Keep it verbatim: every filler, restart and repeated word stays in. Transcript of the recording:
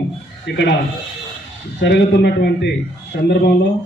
ఇక్కడ జరుగుతున్నటువంటి సందర్భంలో.